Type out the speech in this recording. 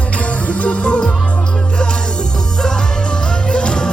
คุณจะพูดออกมาได้มันก็สายเหลือเกิน.